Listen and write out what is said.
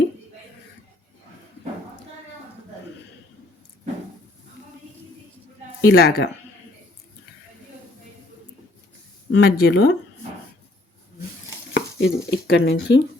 ఇలాగా మధ్యలో ఇది ఇక్కడ నుంచి.